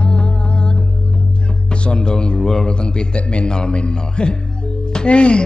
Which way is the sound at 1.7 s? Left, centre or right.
Left.